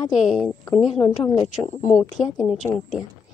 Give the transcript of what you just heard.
Ces kuv niag hluas nraug ntawd tseem mus thiab ces nws tseem tias.